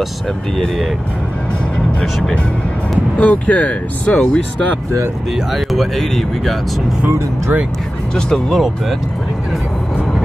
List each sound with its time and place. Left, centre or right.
3.2 s speech: left
5.5 s speech: centre
8.5 s speech: centre